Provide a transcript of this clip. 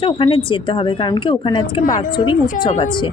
ওখানে যেতে হবে, কারণ কি ওখানে আজকে বাৎসরিক উৎসব আছে।